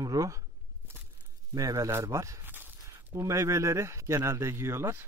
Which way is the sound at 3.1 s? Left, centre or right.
Right.